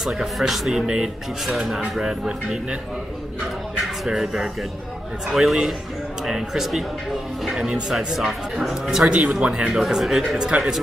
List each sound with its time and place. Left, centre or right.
0.0 s speech: centre
3.8 s speech: centre
9.1 s speech: centre